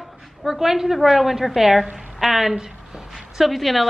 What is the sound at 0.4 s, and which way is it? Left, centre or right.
A woman's voice, centre.